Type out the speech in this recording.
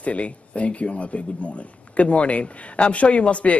Thank you, Omape. Good morning. Good morning. I'm sure you must be